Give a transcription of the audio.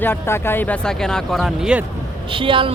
টাকায় বেচা কেনা করার নিয়ত। শিয়াল।